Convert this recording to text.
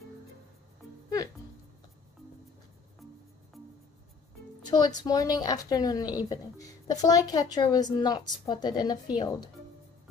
Towards morning, afternoon, and evening. The flycatcher was not spotted in a field.